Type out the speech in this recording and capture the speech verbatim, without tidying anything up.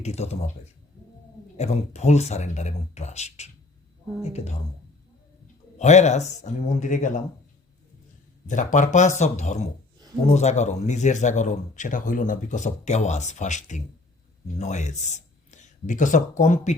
তত মাপের এবং ফুল সারেন্ডার এবং ট্রাস্ট, এটা ধর্ম। হয়রাস আমি মন্দিরে গেলাম, যেটা পারপাস অফ ধর্ম, পুনর্জাগরণ, নিজের জাগরণ, সেটা হইল না because of chaos, first thing noise, because of.